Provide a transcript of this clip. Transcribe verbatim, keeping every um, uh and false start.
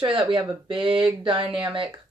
Sure that we have a big dynamic